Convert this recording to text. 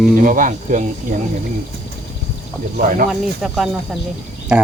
สิมาว่างเครื่องเอียงเห็นมันเรียบร้อยเนาะ งวดนี้ซะก่อนว่าซั่นเด้